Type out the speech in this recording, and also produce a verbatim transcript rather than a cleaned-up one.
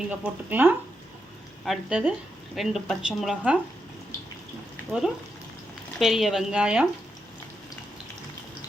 இங்கே போட்டுக்கலாம். அடுத்தது ரெண்டு பச்சை மிளகா, ஒரு பெரிய வெங்காயம்.